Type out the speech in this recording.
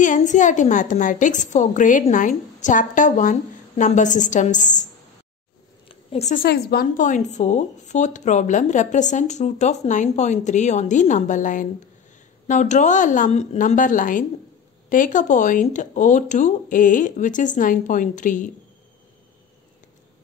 NCERT Mathematics for Grade 9, Chapter 1, Number Systems. Exercise 1.4, fourth problem, represent root of 9.3 on the number line. Now draw a number line. Take a point O to A, which is 9.3.